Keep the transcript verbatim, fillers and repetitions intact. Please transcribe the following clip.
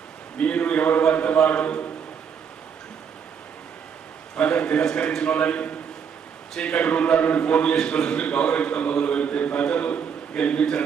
మీరు ఎవరు పడితే వాడు ప్రజలు తిరస్కరించిన వాళ్ళని, చీకటి రూమ్ల నుండి ఫోన్ చేసిన వాళ్ళని గౌరవించడం మొదలు పెడితే ప్రజలు గెలిపించిన.